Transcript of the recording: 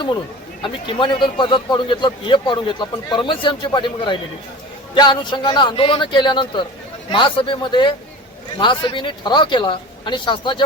म्हणून आम्ही किमान वेतन पद्धत पाडून घेतलं, PF पाडून घेतला, पण परमन्सी आमची पाठीमागे राहिलेली. त्या अनुषंगानं आंदोलनं केल्यानंतर महासभेने ठराव केला आणि शासनाच्या.